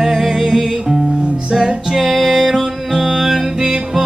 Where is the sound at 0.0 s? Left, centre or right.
Centre.